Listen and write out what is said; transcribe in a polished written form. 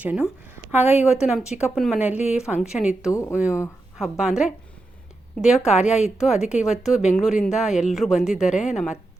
ಹಾಗಾಗಿ ಇವತ್ತು ನಮ್ಮ ಚಿಕ್ಕಪ್ಪನ ಮನೆಯಲ್ಲಿ ಫಂಕ್ಷನ್ ಇತ್ತು, ಹಬ್ಬ ಅಂದರೆ ದೇವ್ರ ಕಾರ್ಯ ಇತ್ತು. ಅದಕ್ಕೆ ಇವತ್ತು ಬೆಂಗಳೂರಿಂದ ಎಲ್ಲರೂ ಬಂದಿದ್ದಾರೆ. ನಮ್ಮ.